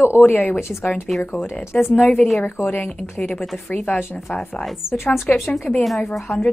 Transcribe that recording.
Your audio, which is going to be recorded. There's no video recording included with the free version of Fireflies. The transcription can be in over 100